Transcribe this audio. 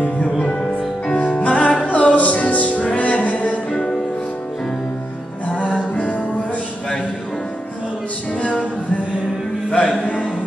You're my closest friend. I will worship Thank you, Lord. until the very Thank you.